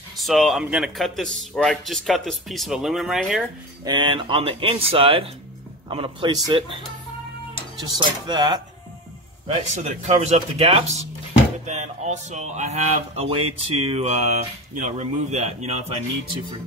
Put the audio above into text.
So I'm gonna cut this, or I just cut this piece of aluminum right here, and on the inside, I'm gonna place it just like that, right, so that it covers up the gaps. But then also I have a way to, you know, remove that, you know, if I need to for